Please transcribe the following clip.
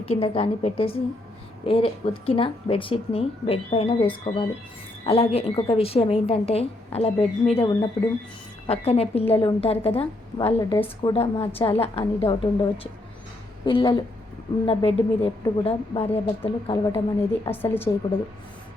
కింద కానీ పెట్టేసి వేరే ఉతికిన బెడ్షీట్ని బెడ్ పైన వేసుకోవాలి. అలాగే ఇంకొక విషయం ఏంటంటే, అలా బెడ్ మీద ఉన్నప్పుడు పక్కనే పిల్లలు ఉంటారు కదా, వాళ్ళ డ్రెస్ కూడా మార్చాలా అని డౌట్ ఉండవచ్చు. పిల్లలు ఉన్న బెడ్ మీద ఎప్పుడు కూడా భార్యాభర్తలు కలవటం అనేది అస్సలు చేయకూడదు.